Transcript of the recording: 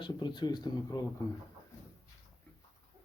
Ще працюю з тими кроликами.